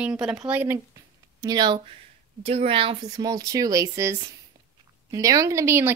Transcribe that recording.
But I'm probably gonna, you know, dig around for some old shoelaces. And they aren't gonna be in like